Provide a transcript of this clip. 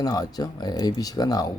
나왔죠. ABC가 나오고.